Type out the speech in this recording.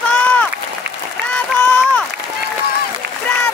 Bravo! Bravo!